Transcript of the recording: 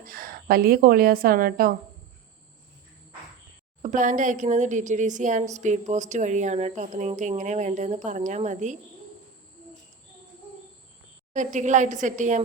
വലിയ കോളിയാസാണ് കേട്ടോ. പ്ലാന്റ് അയക്കുന്നത് DTDC and speed post വഴിയാണ് കേട്ടോ. അപ്പോൾ നിങ്ങൾക്ക് എങ്ങനെ വേണ്ടതെന്ന് പറഞ്ഞാൽ മതി. വെർട്ടിക്കലായിട്ട് സെറ്റ് ചെയ്യാൻ.